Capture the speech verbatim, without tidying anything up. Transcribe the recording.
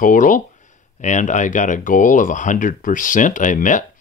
Total, and I got a goal of a hundred percent I met.